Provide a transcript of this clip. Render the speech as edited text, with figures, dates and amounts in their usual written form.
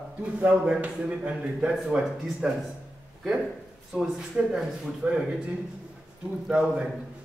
2700. That's what distance. Okay? So 60 times 45, you're getting 2000.